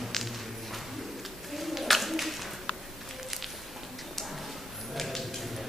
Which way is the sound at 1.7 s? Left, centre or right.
Centre.